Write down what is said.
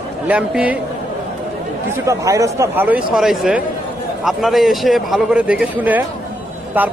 Lumpy কিছুটা ভাইরাসটা ভালোই ছড়াইছে। আপনারা এসে ভালো করে দেখে শুনে তারপর।